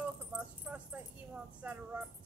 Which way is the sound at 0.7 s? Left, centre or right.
Centre.